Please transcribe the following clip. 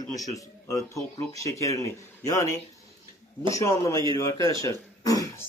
Tokluk şekerini. Yani bu şu anlama geliyor arkadaşlar.